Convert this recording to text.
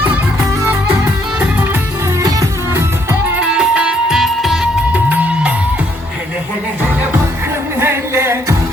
Hele hele hele bakın hele.